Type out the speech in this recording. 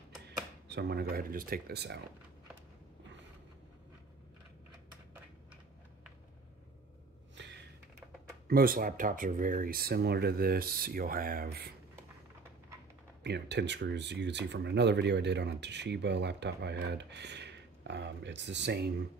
So I'm going to go ahead and just take this out. Most laptops are very similar to this. You'll have, 10 screws. You can see from another video I did on a Toshiba laptop I had. It's the same.